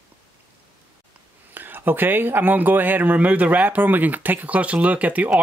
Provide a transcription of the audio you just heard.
Okay, I'm going to go ahead and remove the wrapper and we can take a closer look at the